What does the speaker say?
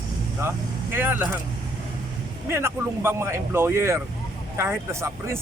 No? Kaya lang, may nakulong bang mga employer kahit na sa